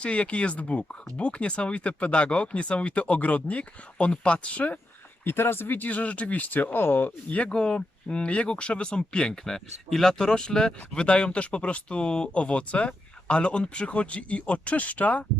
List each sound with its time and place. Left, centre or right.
0.0 s speech: left
5.2 s speech: left
6.5 s speech: left
7.3 s speech: left
7.5 s speech: left